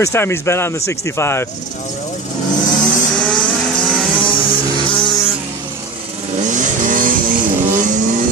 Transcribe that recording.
First time he's been on the 65. Oh, really?